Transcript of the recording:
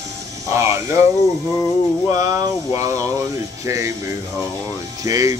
I know who I want to take me home, take